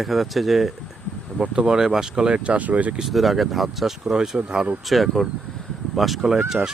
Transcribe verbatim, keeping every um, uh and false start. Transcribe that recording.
দেখা যাচ্ছে যে বর্তমানে মাসকলাইয়ের চাষ রয়েছে। কিছুদিন আগে ধান চাষ করা হয়েছিল, ধান উঠছে, এখন মাসকলাইয়ের চাষ।